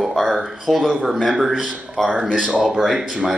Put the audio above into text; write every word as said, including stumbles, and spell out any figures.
Our holdover members are Miss Albright to my